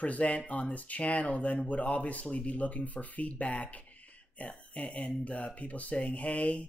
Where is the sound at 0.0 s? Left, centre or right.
Left.